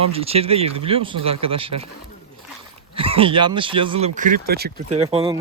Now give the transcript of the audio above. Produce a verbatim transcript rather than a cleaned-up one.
Amca içeride girdi, biliyor musunuz arkadaşlar? Yanlış yazılım, kripto çıktı telefonun.